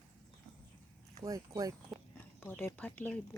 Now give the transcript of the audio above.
กล้วยกล้วยกล้วยพอได้พัดเลย